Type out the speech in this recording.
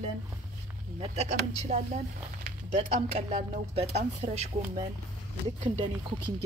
መጠቀም እንችላለን። በጣም ቀላል ነው። በጣም fresh ጎመን ልክ እንደኔ cooking።